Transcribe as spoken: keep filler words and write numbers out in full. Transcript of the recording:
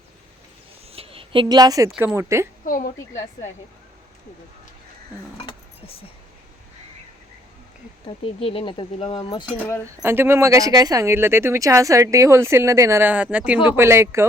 हे ग्लास आहेत का मोठे? हो, मोठी ग्लास आहे असे. आता ते गेले ना तर तुला मशीनवर. आणि तुम्ही मगाशी काय सांगितलं, ते तुम्ही चहासाठी होलसेल न देणार आहात ना, तीन रुपयाला एक कप?